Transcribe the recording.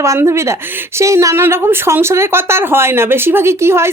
বান্ধবীরা, সেই নানান রকম সংসারের কথা আর হয় না। বেশিরভাগই কী হয়।